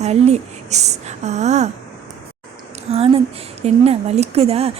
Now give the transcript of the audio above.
அல்லி, is ஆ. ஆனந்த், என்ன வலிக்குதா?